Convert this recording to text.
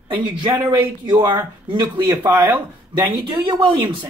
And you generate your nucleophile. Then you do your Williamson.